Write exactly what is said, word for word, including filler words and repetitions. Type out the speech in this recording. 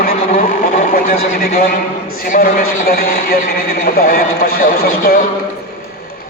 बुद्रुक बुद्रुक पंचायत समिती गण, सीमा रमेश खिलारी या फेरीतील मतं आहेत पाचशे अडुसष्ट.